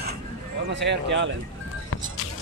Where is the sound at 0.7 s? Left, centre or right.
Right.